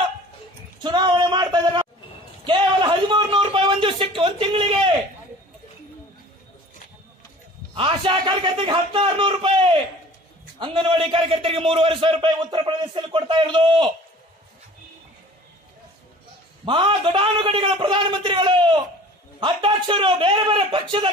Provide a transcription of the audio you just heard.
ಚುನಾವಣೆ ಮಾಡ್ತಾ ಇದ್ದಾರೆ. ಕೇವಲ 1300 ರೂಪಾಯಿ ಒಂದು ದಿವಸಕ್ಕೆ, ಒಂದು ತಿಂಗಳಿಗೆ. ಆಶಾ ಕಾರ್ಯಕರ್ತರಿಗೆ 1600 ರೂಪಾಯಿ, ಅಂಗನವಾಡಿ ಕಾರ್ಯಕರ್ತರಿಗೆ 3500 ರೂಪಾಯಿ ಉತ್ತರ ಪ್ರದೇಶದಲ್ಲಿ ಕೊಡ್ತಾ ಇರೋದು. ಮಹಾ ಘಟಾನುಘಟಿಗಳ ಪ್ರಧಾನಮಂತ್ರಿಗಳು, ಅಧ್ಯಕ್ಷರು, ಬೇರೆ ಬೇರೆ ಪಕ್ಷದ.